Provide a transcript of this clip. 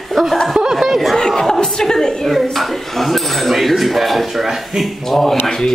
Oh my God. Comes through the ears. I've never had my ears too bad to try. Oh my.